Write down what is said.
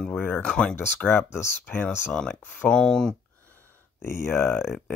We are going to scrap this Panasonic phone. It